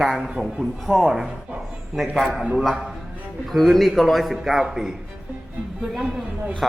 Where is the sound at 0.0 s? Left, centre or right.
Centre.